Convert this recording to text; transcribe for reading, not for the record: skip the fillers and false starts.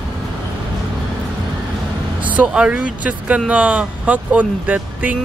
So are you just gonna hug on that thing?